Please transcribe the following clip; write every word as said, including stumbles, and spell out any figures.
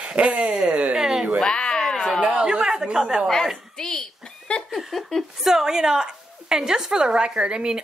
Anyway. Wow. So now You might have to cut that part. That's deep. So, you know, and just for the record, I mean,